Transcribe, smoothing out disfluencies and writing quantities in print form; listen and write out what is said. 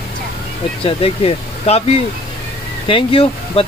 अच्छा, देखिए काफ़ी thank you.